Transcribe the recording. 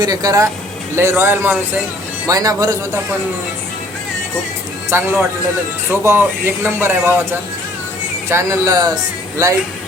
वगैरे करा. लय रॉयल माणूस आहे. महिनाभरच होता पण खूप चांगलं वाटलं. स्वभाव एक नंबर आहे भावाचा. चॅनलला लाईक.